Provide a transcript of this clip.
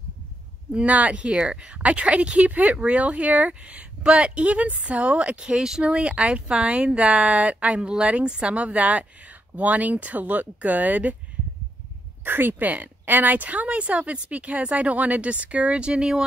Not here. I try to keep it real here, but even so, occasionally I find that I'm letting some of that wanting to look good creep in. And I tell myself it's because I don't want to discourage anyone.